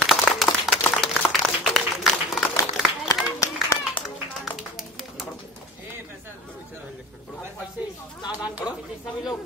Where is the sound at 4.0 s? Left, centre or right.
Left.